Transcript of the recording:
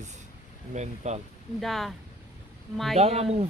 Mental. Da. Mai, Dar am.